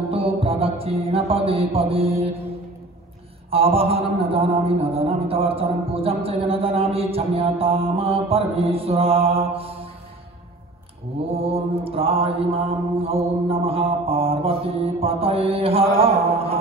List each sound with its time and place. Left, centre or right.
0.1 s music: right
3.4 s mantra: right
11.4 s mantra: right